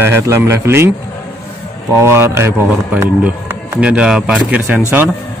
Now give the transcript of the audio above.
Headlamp leveling, power window. Ini ada parkir sensor.